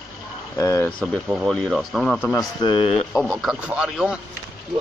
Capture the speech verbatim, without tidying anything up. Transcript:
E, sobie powoli rosną. Natomiast e, obok akwarium.